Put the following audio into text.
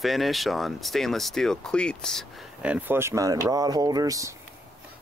Finish on stainless steel cleats and flush mounted rod holders.